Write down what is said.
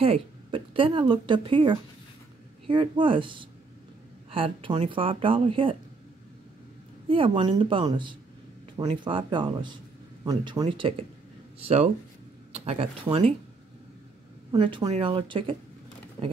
Okay, but then I looked up here. Here it was. I had a $25 hit. Yeah, one in the bonus. $25 on a 20 ticket. So I got 20 on a $20 ticket. I